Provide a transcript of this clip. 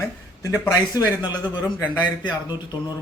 ഇതിന്റെ പ്രൈസ് വരുന്നുള്ളത് വെറും 2690.